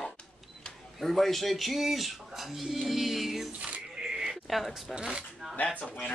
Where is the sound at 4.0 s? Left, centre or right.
Centre.